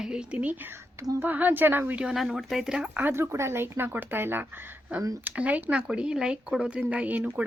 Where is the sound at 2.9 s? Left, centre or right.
Right.